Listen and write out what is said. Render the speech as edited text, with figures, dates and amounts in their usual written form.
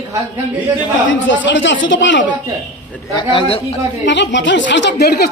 300, 450 তো পান হবে। মাথায় 450, 1.5।